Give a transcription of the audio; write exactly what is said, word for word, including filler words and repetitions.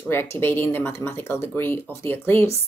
reactivating the mathematical degree of the eclipse.